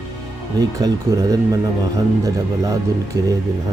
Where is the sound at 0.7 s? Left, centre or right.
Centre.